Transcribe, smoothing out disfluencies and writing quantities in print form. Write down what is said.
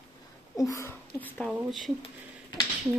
Уф, устала очень. Очень.